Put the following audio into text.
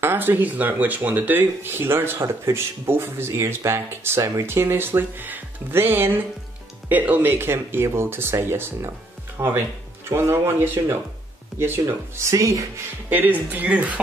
After he's learnt which one to do, he learns how to push both of his ears back simultaneously. Then it'll make him able to say yes and no. Harvey, do you want another one? Yes or no? Yes or no? See? It is beautiful.